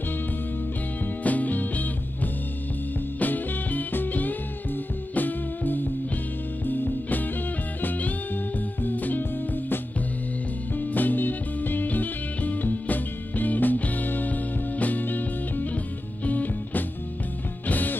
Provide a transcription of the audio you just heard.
(no speech)